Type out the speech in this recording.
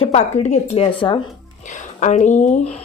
पाकीट घेतली आसा आनी.